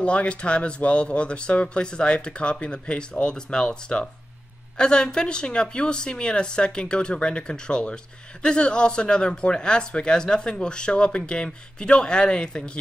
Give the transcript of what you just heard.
Longest time as well of all the server places I have to copy and paste all this Mallet stuff. As I'm finishing up, you will see me in a second go to render controllers. This is also another important aspect, as nothing will show up in game if you don't add anything here.